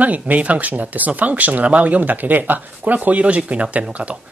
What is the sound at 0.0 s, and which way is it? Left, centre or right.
Speech, right.